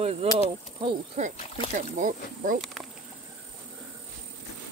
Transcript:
Oh crap! Crap broke.